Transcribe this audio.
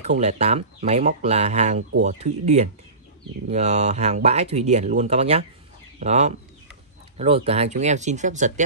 08, máy móc là hàng của Thụy Điển, hàng bãi Thụy Điển luôn các bác nhá. Đó. Rồi cửa hàng chúng em xin phép giật test.